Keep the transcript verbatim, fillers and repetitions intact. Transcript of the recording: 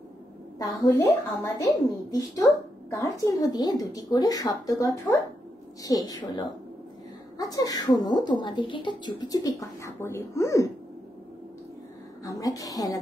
তাহলে আমাদের নির্দিষ্ট কার চিহ্ন দিয়ে দুটি করে শব্দ গঠন শেষ হলো। আচ্ছা শোনো, তোমাদেরকে একটা চুপি চুপি কথা বলি। হুম, আমরা খেলা।